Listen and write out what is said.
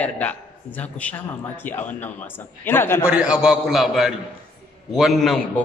Yarda za ku sha mamaki a wannan wasan. Ina ganin bari a baku labari wannan.